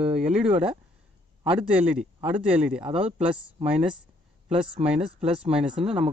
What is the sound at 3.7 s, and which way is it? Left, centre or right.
Speech, centre.